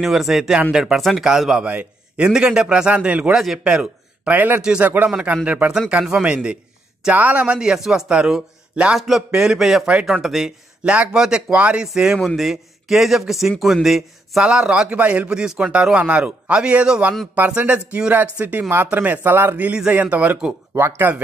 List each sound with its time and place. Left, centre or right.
0.0 s a man's voice: centre
3.3 s a man's voice: centre
4.8 s a man's voice: right; by 10.5 s centre
10.8 s a man's voice: centre